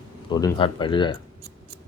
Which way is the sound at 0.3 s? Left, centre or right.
Centre.